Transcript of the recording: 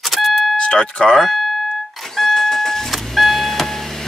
Start the car.